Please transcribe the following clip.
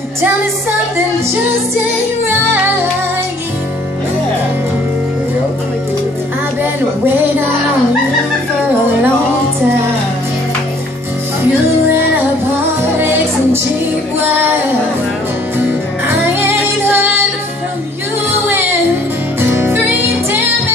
Tell me something just ain't right. Yeah. I've been waiting on you for a long time. Fueling up heartaches and cheap wine. I ain't heard from you in 3 damn.